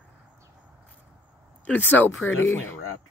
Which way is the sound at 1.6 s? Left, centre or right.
Left.